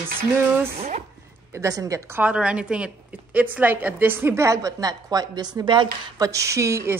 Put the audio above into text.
Smooth. It doesn't get caught or anything. It's like a Disney bag, but not quite Disney bag. But she is